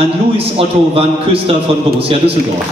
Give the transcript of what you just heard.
An Luis Otto van Küster von Borussia Düsseldorf.